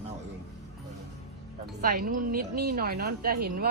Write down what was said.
เน่าเอง ใส่นู่นนิดนี่หน่อยเนาะจะเห็นว่า